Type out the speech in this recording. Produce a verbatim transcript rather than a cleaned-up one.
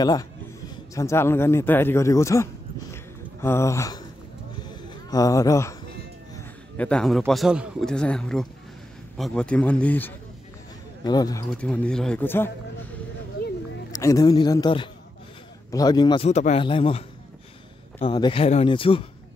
मेला सञ्चालन गर्ने तयारी गरेको छ। र यता हाम्रो पसल, उता चाहिँ हाम्रो भगवती मन्दिर र भगवती मन्दिर रहेको छ। एकदमै निरन्तर भ्लगिङमा छु, तपाईँहरूलाई म देखाइरहने छु।